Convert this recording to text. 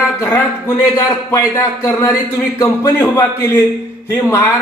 घरात गुन्हेगार पैदा करणारी तुम्ही कंपनी उभा केली. ही.